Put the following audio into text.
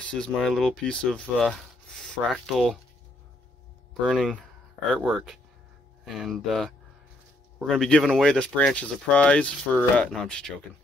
This is my little piece of fractal burning artwork, and we're going to be giving away this branch as a prize for, no, I'm just joking.